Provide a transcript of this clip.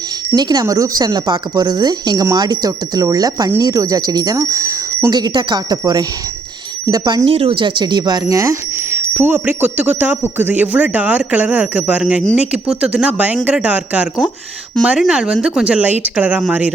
இன்றைக்கி நம்ம ரூப் சேனலில் பார்க்க போகிறது எங்கள் மாடி தோட்டத்தில் உள்ள பன்னீர் ரோஜா செடி தான் உங்ககிட்ட காட்ட போகிறேன். இந்த பன்னீர் ரோஜா செடி பாருங்கள், பூ அப்படியே கொத்து கொத்தாக பூக்குது. எவ்வளோ டார்க் கலராக இருக்குது பாருங்கள். இன்றைக்கி பூத்ததுன்னா பயங்கர டார்க்காக இருக்கும், மறுநாள் வந்து கொஞ்சம் லைட் கலராக மாறிடும்.